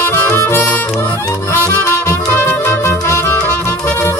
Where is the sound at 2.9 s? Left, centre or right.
Left.